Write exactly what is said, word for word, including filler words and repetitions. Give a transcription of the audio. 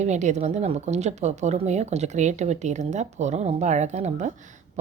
வேண்டியது வந்து நம்ம கொஞ்சம் பொ பொறுமையும் கொஞ்சம் க்ரியேட்டிவிட்டி இருந்தால் போகிறோம். ரொம்ப அழகாக நம்ம.